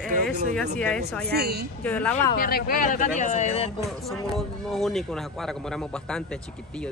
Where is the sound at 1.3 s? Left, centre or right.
Right.